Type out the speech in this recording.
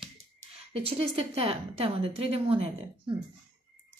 De ce le este teamă? De 3 de monede.